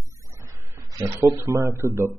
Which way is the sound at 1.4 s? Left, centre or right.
Right.